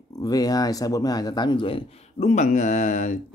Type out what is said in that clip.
V2 size 42 giá 8,5 triệu, đúng bằng.